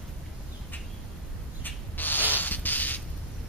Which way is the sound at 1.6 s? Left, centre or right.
Left.